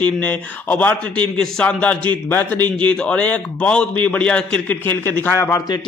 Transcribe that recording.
Team ने। और भारतीय टीम की शानदार जीत, बेहतरीन जीत और एक बहुत भी बढ़िया क्रिकेट खेल के दिखाया भारतीय।